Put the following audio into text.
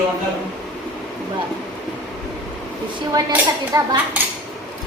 बर, शिवण्यासाठी डबा.